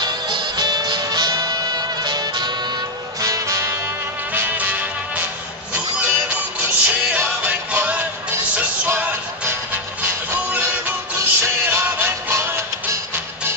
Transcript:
Voulez-vous coucher avec moi ce soir? Voulez-vous coucher avec moi?